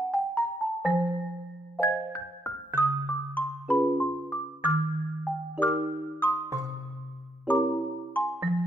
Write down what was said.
(no speech)